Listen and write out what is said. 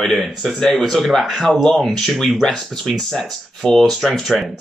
Are we doing? So today we're talking about how long should we rest between sets for strength training.